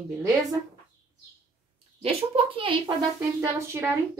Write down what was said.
Beleza? Deixa um pouquinho aí pra dar tempo delas tirarem.